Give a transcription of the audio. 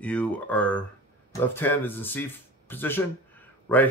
You are, left hand is in C position, right